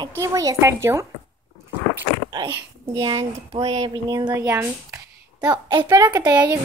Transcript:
Aquí voy a estar yo. Ay, ya voy viniendo ya. No, espero que te haya